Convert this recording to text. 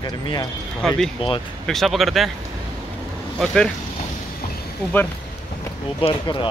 गर्मी है अभी बहुत। रिक्शा पकड़ते हैं और फिर ऊबर कर।